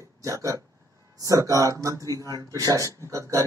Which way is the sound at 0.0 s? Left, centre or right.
Right.